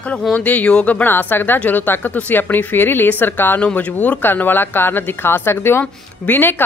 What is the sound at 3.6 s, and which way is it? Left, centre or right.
Speech, left.